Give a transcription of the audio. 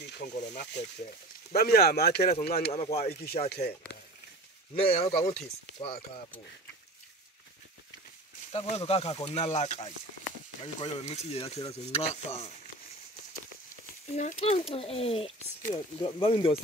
Kongolo nakwete. Bamya ma tena so nganga ama kwa ikisha tena. Ne ya kwa ngotis kwa kapo. Kakwezo kaka kona la kai. Bami kwa yo miti ya tena so nga pa. Na. Bami ndo.